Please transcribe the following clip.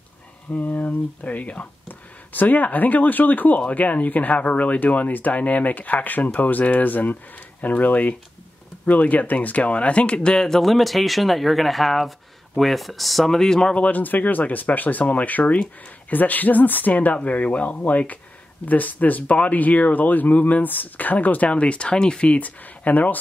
And there you go. So yeah, I think it looks really cool. Again, you can have her really doing these dynamic action poses and really, really get things going. I think the limitation that you're going to have with some of these Marvel Legends figures, like especially someone like Shuri, is that she doesn't stand up very well. Like this body here with all these movements kind of goes down to these tiny feet, and they're also